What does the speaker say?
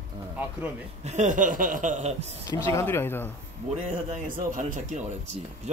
아, 그러네. 김치가 한둘이 아니잖아. 모래사장에서 바늘 찾기는 어렵지. 그죠?